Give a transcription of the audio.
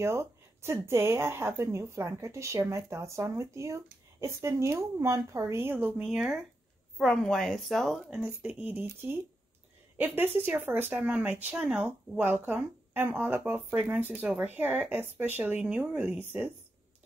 Today I have a new flanker to share my thoughts on with you. It's the new Mon Paris Lumiere from YSL, and it's the EDT. If this is your first time on my channel, welcome. I'm all about fragrances over here, especially new releases.